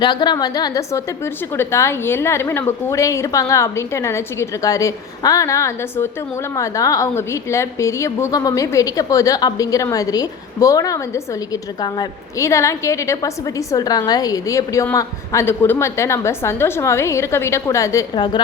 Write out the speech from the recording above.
ரகுராம் வந்து அந்த சொத்தை பிரித்து கொடுத்தா எல்லாருமே நம்ம கூட இருப்பாங்க அப்படின்ட்டு நினச்சிக்கிட்டு இருக்காரு. ஆனால் அந்த சொத்து மூலமாக தான் அவங்க வீட்டில் பெரிய பூகம்பமே வெடிக்க போகுது அப்படிங்கிற மாதிரி போனா வந்து சொல்லிக்கிட்டு இருக்காங்க. இதெல்லாம் கேட்டுட்டு பசுபதி சொல்கிறாங்க, எது எப்படியோமா அந்த குடும்பத்தை நம்ம சந்தோஷமாகவே இருக்க விடக்கூடாது. ரகுராம்.